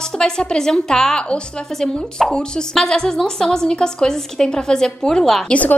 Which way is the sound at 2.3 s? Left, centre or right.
Centre.